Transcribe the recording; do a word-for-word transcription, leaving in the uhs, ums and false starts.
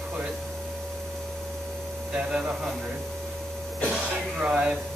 Put that at a hundred, it should drive.